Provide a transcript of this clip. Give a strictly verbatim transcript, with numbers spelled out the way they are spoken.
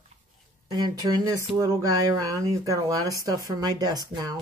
I'm gonna turn this little guy around. He's got a lot of stuff for my desk now.